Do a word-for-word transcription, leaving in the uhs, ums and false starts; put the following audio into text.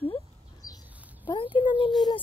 Hmm? Parang tinanim nila.